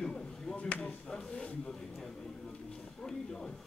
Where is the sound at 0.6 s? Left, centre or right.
Left.